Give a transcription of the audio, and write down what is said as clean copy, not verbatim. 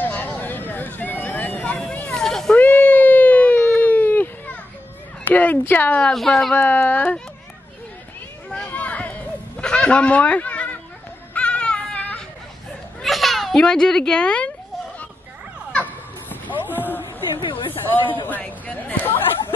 Whee! Good job, Bubba. One more? You want to do it again? Oh my goodness.